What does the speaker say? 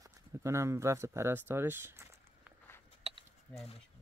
فکر کنم رفت پرستارش.